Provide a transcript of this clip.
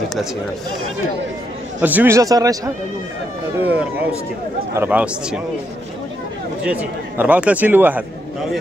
30000. الزويجات الرئيس شحال؟ هادو 64. 64. 34 لواحد.